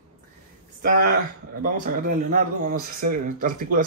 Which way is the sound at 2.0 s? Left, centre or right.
Right.